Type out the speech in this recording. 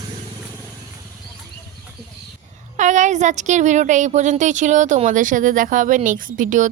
আর guys, আজকের ভিডিওটা এই পর্যন্তই ছিল। তোমাদের সাথে দেখা হবে নেক্সট ভিডিও।